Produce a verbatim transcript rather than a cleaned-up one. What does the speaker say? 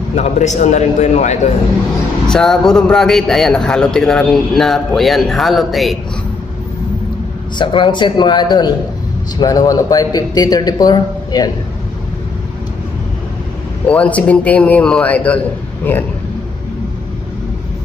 Naka-brace on na rin po yun mga idol. Sa bottom bracket, ayan, naka-Halotech na rin na po yan, Halotech. Sa crankset mga idol, Shimano one oh five fifty thirty-four, ayan. one seventy millimeter mga idol, ayan.